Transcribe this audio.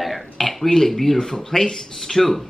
At really beautiful places too.